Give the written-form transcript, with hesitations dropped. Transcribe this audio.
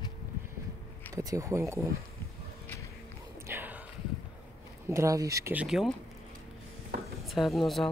Потихоньку дровишки жгем. Заодно.